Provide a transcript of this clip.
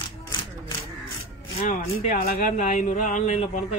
வண்டி அழகாக இந்த 500 ஆன்லைனில் பணத்தை.